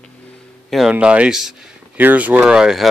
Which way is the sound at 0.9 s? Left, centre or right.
Right.